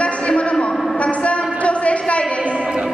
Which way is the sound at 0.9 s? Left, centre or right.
Left.